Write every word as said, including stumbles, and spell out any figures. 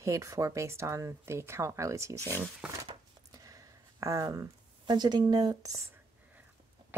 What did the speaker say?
Paid for based on the account I was using. Um, budgeting notes.